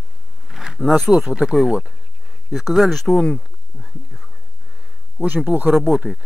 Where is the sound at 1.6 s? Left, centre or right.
Centre.